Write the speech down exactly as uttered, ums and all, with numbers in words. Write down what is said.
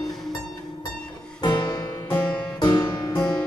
(no speech)